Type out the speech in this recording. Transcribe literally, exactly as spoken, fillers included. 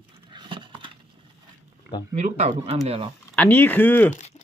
มีลูกเต่าทุกอันเลยเหรอ อันนี้คือ